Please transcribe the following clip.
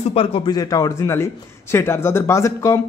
Super copy যেটা originally সেটা। আর যাদের বাজেট কম।